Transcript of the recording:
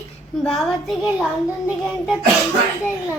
বাবা থেকে লন্ডন থেকে একটা পেন্সিল চাইলাম।